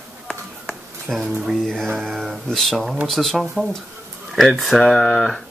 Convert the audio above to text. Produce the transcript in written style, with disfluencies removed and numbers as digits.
And we have the song. What's the song called? It's,